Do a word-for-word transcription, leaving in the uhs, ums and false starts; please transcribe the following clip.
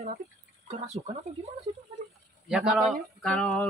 Relatif kerasukan atau gimana sih, Pak, tadi? Ya kalau kalau.